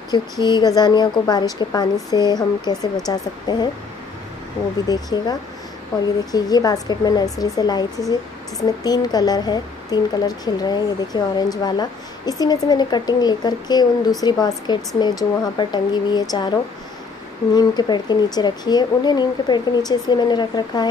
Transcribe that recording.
क्योंकि गजानिया को बारिश के पानी से हम कैसे बचा सकते हैं वो भी देखिएगा। और ये देखिए, ये बास्केट मैं नर्सरी से लाई थी जिसमें 3 कलर हैं, 3 कलर खिल रहे हैं। ये देखिए ऑरेंज वाला, इसी में से मैंने कटिंग लेकर के उन दूसरी बास्केट्स में जो वहाँ पर टंगी हुई है चारों नीम के पेड़ के नीचे रखी है। उन्हें नीम के पेड़ के नीचे इसलिए मैंने रख रखा है।